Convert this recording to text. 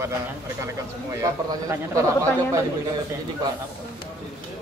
Kepada rekan-rekan semua ya. Pak, pertanyaan seputar apa aja Pak yang diberikan oleh penyidik, Pak?